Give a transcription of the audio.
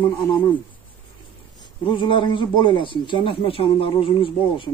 Anamın ruzularınızı bol eləsin. Cənnət məkanında ruzunuz bol olsun.